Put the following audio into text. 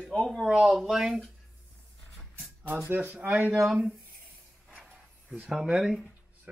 The overall length on this item is how many?